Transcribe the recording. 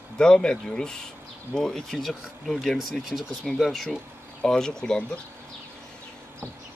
Devam ediyoruz. Bu ikinci Nuh gemisinin ikinci kısmında şu ağacı kullandık.